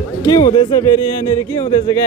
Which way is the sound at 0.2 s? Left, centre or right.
Centre.